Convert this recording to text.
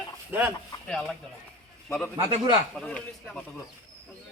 দেন। মাথা ঘুরা। মাথা ঘুরা।